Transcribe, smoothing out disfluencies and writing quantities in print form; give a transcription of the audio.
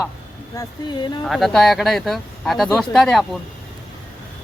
जास्ती हे ना. आता तो याकडे येतं, आता दोस्तार आहे आपण.